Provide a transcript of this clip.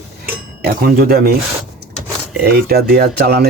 এখন যদি আমি এইটা দেওয়ার চালানে।